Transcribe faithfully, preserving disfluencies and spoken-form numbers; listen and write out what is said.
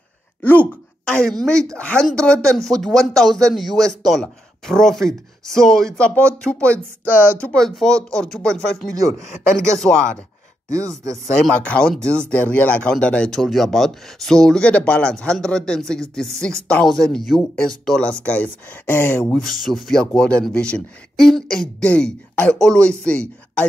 Look, I made hundred forty-one thousand U S dollar profit. So it's about two point, uh, two point four or two point five million. And guess what? This is the same account. This is the real account that I told you about. So look at the balance, hundred sixty-six thousand U S dollars, guys, uh, with Sophia Golden Vision. In a day, I always say, I